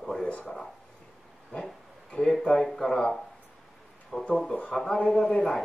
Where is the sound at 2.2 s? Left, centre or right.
Centre.